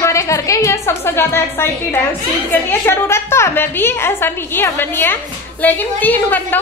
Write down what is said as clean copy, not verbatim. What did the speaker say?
हमारे घर के ये सबसे ज्यादा एक्साइटेड है उस चीज के लिए। जरूरत तो हमें भी, ऐसा नहीं कि हमें नहीं है, लेकिन 3 बंदों।